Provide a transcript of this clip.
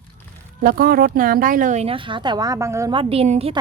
แล้วก็รดน้ำได้เลยนะคะ แต่ว่าบังเอิญว่าดินที่